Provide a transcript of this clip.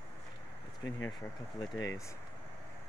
It's been here for a couple of days.